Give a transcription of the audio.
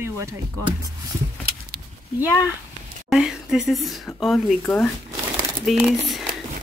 What I got. Yeah, this is all we got. This.